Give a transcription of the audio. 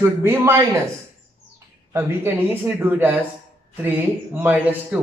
Should be minus. We can easily do it as 3 minus 2.